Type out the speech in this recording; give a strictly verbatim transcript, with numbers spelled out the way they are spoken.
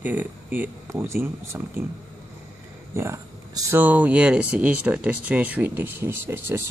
The weird posing or something. Yeah. So yeah, that's it is Doctor Strange with his accessories.